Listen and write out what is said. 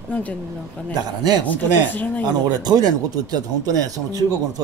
なんていうの、なんかね。だからね、本当ね、俺トイレのこと言っちゃうと、本当ね、その中国のトイレ。